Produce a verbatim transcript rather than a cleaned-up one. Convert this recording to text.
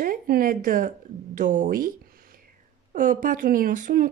Ne dă doi, patru minus unu,